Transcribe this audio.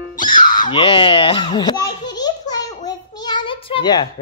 Yeah. Dad, can you play with me on a truck? Yeah.